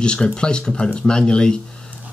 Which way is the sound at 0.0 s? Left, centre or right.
Centre.